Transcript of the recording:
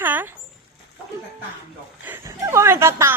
คะ ว่าเป็นตาตา